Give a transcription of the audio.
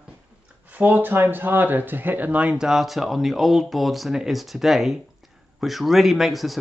4 times harder to hit a 9 darter on the old boards than it is today, which really makes this a